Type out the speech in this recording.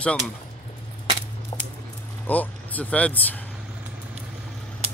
Something. Oh, it's the feds.